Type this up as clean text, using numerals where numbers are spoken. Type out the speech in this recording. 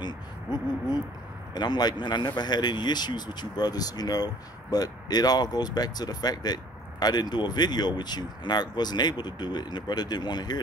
And whoop, whoop, whoop. And I'm like, man, I never had any issues with you brothers, you know. But it all goes back to the fact that I didn't do a video with you and I wasn't able to do it. And the brother didn't want to hear.